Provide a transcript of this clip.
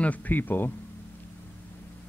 Of people.